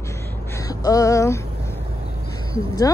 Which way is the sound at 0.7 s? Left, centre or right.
Centre.